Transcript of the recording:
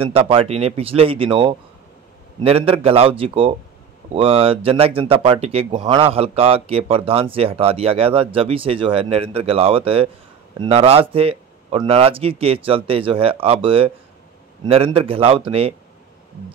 जनता party ने पिछले ही दिनों नरेंद्र गहलावत जी को जननायक जनता पार्टी के गोहाना हलका के प्रधान से हटा दिया गया था। जभी से जो है नरेंद्र गहलावत नाराज़ थे और नाराज़गी के चलते जो है अब नरेंद्र गहलावत ने।